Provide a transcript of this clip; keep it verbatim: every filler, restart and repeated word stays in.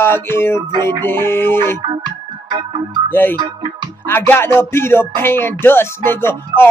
Every day. Yeah. I got the Peter Pan dust, nigga.